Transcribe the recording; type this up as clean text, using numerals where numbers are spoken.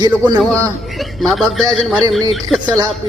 જે લોકો નવા મા બાપ થયા છે ને, મારે એમને એક જ સલાહ આપવી.